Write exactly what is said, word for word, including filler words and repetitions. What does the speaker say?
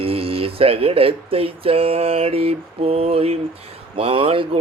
சகடத்தை சாடி போய் வாள்.